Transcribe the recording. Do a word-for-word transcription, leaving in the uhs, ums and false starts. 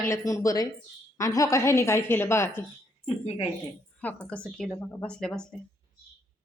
लागल्यात म्हणून बरं आहे. आणि हो का, ह्यानी काय केलं बघा की. ठीक आहे ते. हो का, कसं केलं बघा बसल्या बसल्या.